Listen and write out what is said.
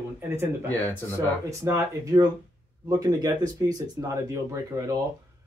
And it's in the back. Yeah, it's in the back. It's not, if you're looking to get this piece, it's not a deal breaker at all.